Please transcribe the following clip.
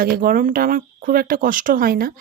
গরমটা আমার খুব একটা কষ্ট হয় না।